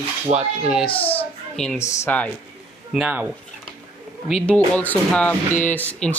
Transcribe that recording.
What is inside. Now, we do also have this.